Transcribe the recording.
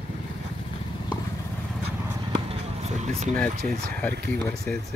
So this match is Harki versus